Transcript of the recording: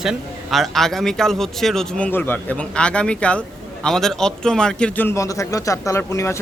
আর আগামীকাল হচ্ছে রোজ মঙ্গলবার এবং আগামীকাল আমাদের অত্র মার্কেট জোন বন্ধ থাকলেও চারতলার পূর্ণিমা।